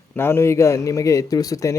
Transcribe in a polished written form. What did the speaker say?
ನಾನು ಈಗ ನಿಮಗೆ ತಿಳಿಸುತ್ತೇನೆ.